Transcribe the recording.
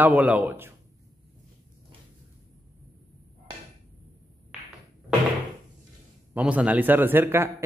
La bola 8. Vamos a analizar de cerca.